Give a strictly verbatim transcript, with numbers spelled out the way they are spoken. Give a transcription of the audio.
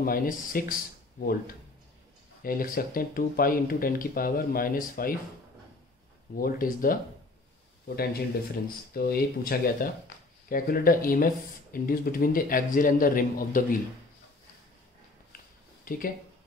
Minus six volt. या लिख सकते हैं to pi into ten की power minus five volt is the potential difference. तो यही पूछा गया था, calculate the E M F induced between the axle and the rim of the wheel. ठीक है।